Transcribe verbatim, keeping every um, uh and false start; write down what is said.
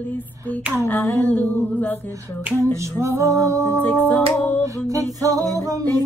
Speak, I lose all control. Control And then something takes over me. Takes over me.